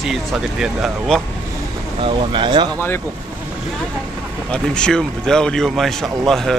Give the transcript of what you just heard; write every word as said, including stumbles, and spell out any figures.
السيد صديق ديالنا هو ها هو معايا. السلام عليكم. غادي نمشيو نبداو اليوم ان شاء الله.